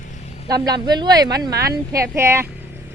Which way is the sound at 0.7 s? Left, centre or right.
Centre.